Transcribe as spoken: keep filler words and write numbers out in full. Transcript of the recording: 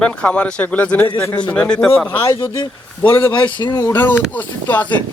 খামারে সেগুলো জিনিস দেখে শুনে নিতে পারবেন। কোনো ভাই যদি বলে যে ভাই শিং ওঠার অস্তিত্ব আছে।